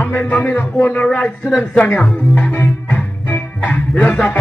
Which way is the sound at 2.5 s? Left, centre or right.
Left.